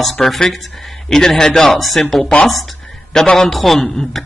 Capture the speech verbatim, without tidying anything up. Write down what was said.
Perfect. إذا هذا simple past. دابا غندخل.